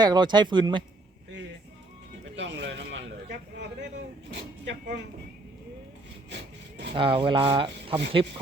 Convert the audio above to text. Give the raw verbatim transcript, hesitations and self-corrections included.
กเราใช้ฟืนไหม ไม่ต้องเลยน้ำมันเลย จับเราได้ต้องจับกล้อง อ่าเวลาทำคลิป